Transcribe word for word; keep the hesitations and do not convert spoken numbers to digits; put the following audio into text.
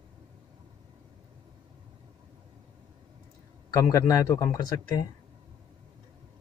कम करना है तो कम कर सकते हैं।